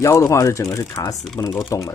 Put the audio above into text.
腰的话是整个是卡死，不能够动的。